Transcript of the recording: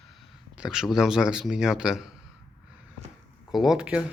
Так що будемо зараз міняти колодки.